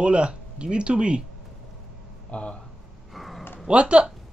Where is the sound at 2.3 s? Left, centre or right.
Left.